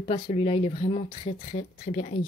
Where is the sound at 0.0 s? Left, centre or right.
Left.